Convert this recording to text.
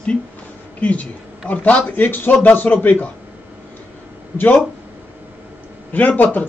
कीजिए, अर्थात 110 रुपये का जो ऋण पत्र।